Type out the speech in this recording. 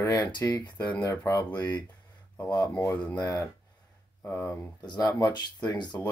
They're antique, then they're probably a lot more than that. There's not much things to look.